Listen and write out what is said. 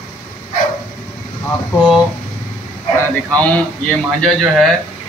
आपको मैं दिखाऊं, ये मांझा जो है।